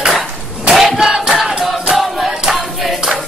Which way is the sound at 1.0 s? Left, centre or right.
Centre.